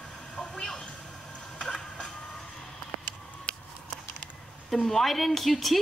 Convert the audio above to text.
A wheelie. Then why didn't you teach?